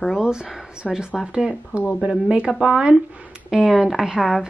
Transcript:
Curls, so I just left it, put a little bit of makeup on, and I have